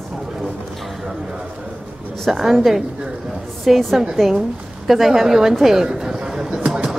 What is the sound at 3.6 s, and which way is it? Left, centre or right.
Speech, centre.